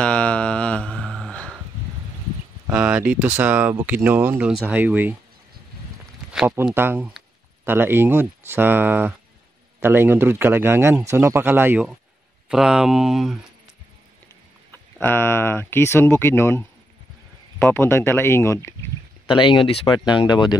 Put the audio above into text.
Dito sa Bukidnon, doon sa highway papuntang Talaingod, sa Talaingod Road, Kalagangan. So napakalayo from Quezon, Bukidnon papuntang Talaingod. Talaingod is part ng Davao del